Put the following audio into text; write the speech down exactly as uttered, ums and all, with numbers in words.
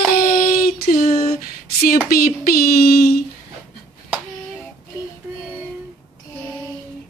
To 小 B B。